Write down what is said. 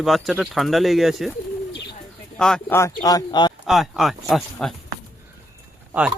বাচ্চাটা ঠান্ডা লেগে আছে। আয় আয় আয় আয় আয় আয় আয় আয় আয়।